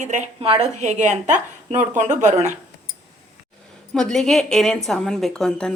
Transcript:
ಇದ್ರೆ ಮಾಡೋದು ಹೇಗೆ ಅಂತ ನೋಡಿಕೊಂಡು ಬರೋಣ. ಮೊದಲಿಗೆ ಏನೇನು ಸಾಮಾನು ಬೇಕು ಅಂತ.